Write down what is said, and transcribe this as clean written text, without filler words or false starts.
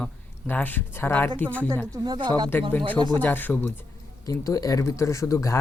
ঘাস ছাড়া আর কিছুই না। সব দেখবেন সবুজ আর সবুজ, কিন্তু এর ভিতরে শুধু ঘাস।